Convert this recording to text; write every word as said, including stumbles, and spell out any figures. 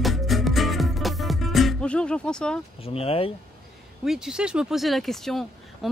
Bonjour Jean-François. Bonjour Mireille. Oui, tu sais, je me posais la question. On